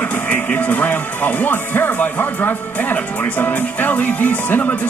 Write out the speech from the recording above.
With 8 gigs of RAM, a 1 terabyte hard drive, and a 27-inch LED cinema display.